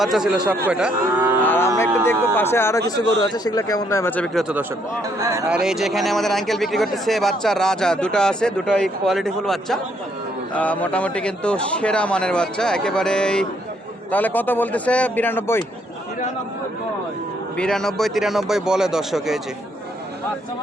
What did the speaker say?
বাচ্চা ছিল সব কয়টা। আর আমরা একটু দেখবো পাশে আরো কিছু গরু আছে, সেগুলো কেমন দামে বাচ্চা বিক্রি হচ্ছে দর্শক। আর এই যে এখানে আমাদের আঙ্কেল বিক্রি করতেছে বাচ্চা রাজা, দুটো আছে, দুটোই কোয়ালিটিফুল বাচ্চা, মোটামুটি কিন্তু সেরা মানের বাচ্চা একেবারে। তাহলে কত বলতেছে? 92, 92, 93 বলে দর্শক। এই যে।